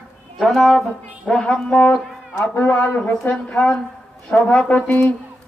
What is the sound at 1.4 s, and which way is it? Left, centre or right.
Speech, centre.